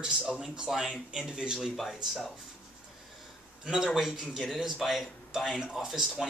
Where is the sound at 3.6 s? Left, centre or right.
Centre.